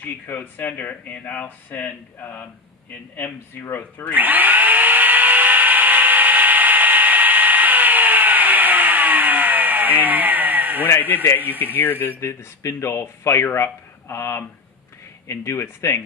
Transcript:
Gcode sender, and I'll send in M03. And when I did that, you could hear the spindle fire up and do its thing.